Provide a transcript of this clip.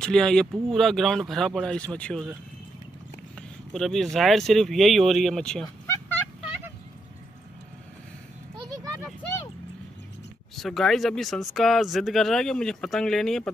मछलियाँ, ये पूरा ग्राउंड भरा पड़ा है इस मच्छियों से। और अभी ज़ाहिर सिर्फ यही हो रही है मच्छियाँ। सो गाइस अभी संस्कार जिद कर रहा है कि मुझे पतंग लेनी है।